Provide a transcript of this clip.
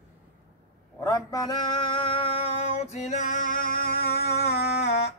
ربنا آتنا.